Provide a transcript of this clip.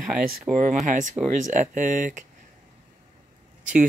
High score. My high score is epic.